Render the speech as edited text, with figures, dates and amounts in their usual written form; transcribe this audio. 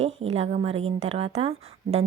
ఇలాగ మరిగిన తర్వాత.